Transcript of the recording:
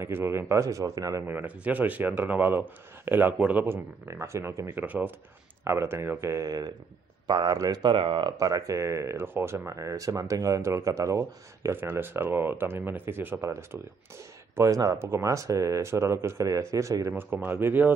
Xbox Game Pass y eso al final es muy beneficioso. Y si han renovado el acuerdo, pues me imagino que Microsoft habrá tenido que pagarles para que el juego se mantenga dentro del catálogo y al final es algo también beneficioso para el estudio. Pues nada, poco más, eso era lo que os quería decir. Seguiremos con más vídeos.